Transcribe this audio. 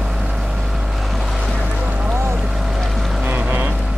Yeah, they're going all different directions. Mm-hmm.